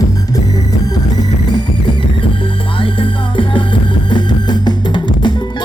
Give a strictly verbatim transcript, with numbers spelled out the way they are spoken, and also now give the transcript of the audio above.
ไปกันต่อครับ